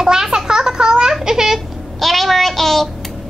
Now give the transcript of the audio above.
A glass of Coca-Cola, and I want a